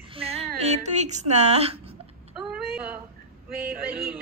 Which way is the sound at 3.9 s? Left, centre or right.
Right.